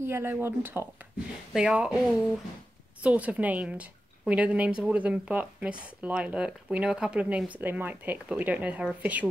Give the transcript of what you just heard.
Yellow on top. They are all sort of named. We know the names of all of them but Miss Lilacc. We know a couple of names that they might pick, but we don't know her official